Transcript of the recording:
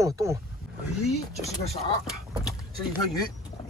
动了，动了！哎，这是个啥？这是一条鱼。